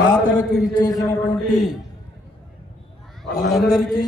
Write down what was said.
జాతరకు విచ్చేసినటువంటి వాళ్ళందరికీ.